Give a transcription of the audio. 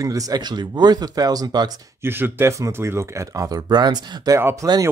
That is actually worth $1,000, you should definitely look at other brands. There are plenty of